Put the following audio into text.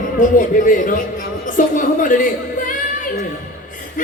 ผู้โหวตเพเวเนาะส่งมาเข้ามาเดี๋ยวนี้